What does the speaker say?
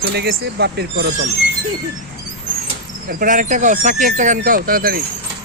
চলে গেছে বাপের করতলে। এরপর আরেকটা গাও সাকি, একটা গান গাও তাড়াতাড়ি।